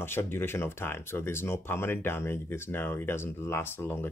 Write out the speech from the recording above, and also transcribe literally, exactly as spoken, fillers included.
short duration of time. So there's no permanent damage. There's no, it doesn't last a longer.